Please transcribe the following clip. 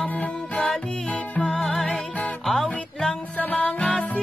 Among kalipay, awit lang sa mga.